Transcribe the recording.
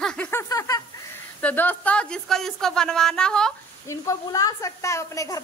तो दोस्तों जिसको जिसको बनवाना हो इनको बुला सकता है अपने घर।